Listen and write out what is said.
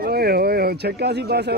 اوئے ہوئے ہوئے، چھکا سی بس۔